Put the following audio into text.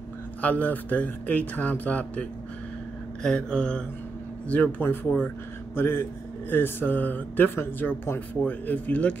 I left the 8 times optic at 0.4, but it is a different 0.4. If you look